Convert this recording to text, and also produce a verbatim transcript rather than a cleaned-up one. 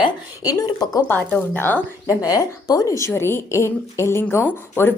இன்னொரு பக்கம் பார்த்தோம்னா நம்ம புவனேஸ்வரி என் எல்லிங்கம் ஒரு.